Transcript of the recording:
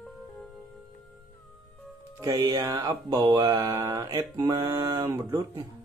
Cây Apple F1 lút.